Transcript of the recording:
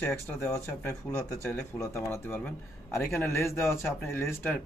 Extra দেওয়া আছে, আপনি ফুল হাতে চাইলে ফুল হাতে বানাতে পারবেন। আর এখানে লেস দেওয়া আছে, আপনি লেসটা।